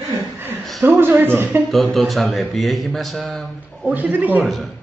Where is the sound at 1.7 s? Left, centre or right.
Centre.